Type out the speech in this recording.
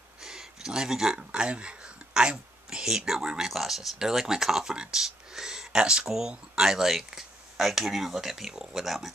I haven't gotten, I hate not wearing my glasses. They're like my confidence. At school, I can't even look at people without my